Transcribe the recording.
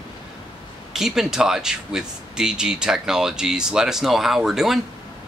Keep in touch with DG Technologies. Let us know how we're doing.